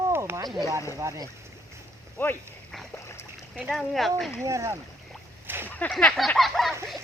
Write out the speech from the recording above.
หมานเถอะบาดนี่บาดนี่ โอ้ย ไม่ได้เงือก โอ้ยเฮียทำ